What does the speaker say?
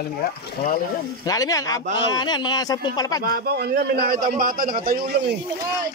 Malalim yan. Lalim yan. Ano yan, mga 10 palapag. Babaw, ano yan, may nakita ang bata, nakatayo lang eh.